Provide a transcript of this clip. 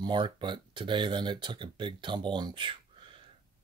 Mark, but today then it took a big tumble and.